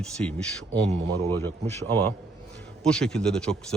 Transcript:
Siymiş 10 numara olacakmış ama bu şekilde de çok güzel.